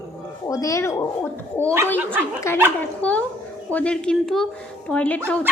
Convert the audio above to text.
ওদের ওর ওই চিৎকারে দেখো, ওদের কিন্তু টয়লেটটাও।